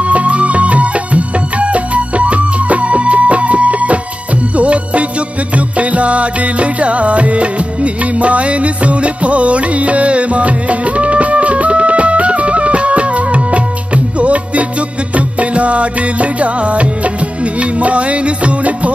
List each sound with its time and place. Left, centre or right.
0.0 s music: right